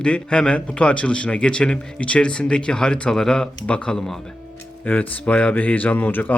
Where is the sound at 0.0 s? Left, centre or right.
Centre.